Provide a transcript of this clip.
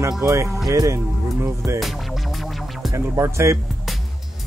Now go ahead and remove the handlebar tape.